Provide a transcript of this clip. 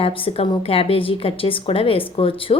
Capsicum, cabbage cut చేసి కూడా వేసుకోవచ్చు.